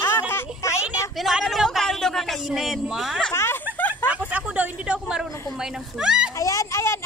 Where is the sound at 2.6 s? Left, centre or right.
Centre.